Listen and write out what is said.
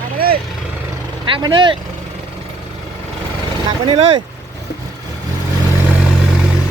หักมานี่ หักมานี่ หักมานี่เลย